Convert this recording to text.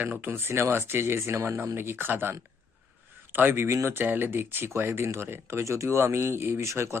নতুন সিনেমা আসছে, যে সিনেমার নাম নাকি খাদান। তো আমি বিভিন্ন চ্যানেলে দেখছি কয়েকদিন ধরে, তবে যদিও আমি এই বিষয়ে কথা।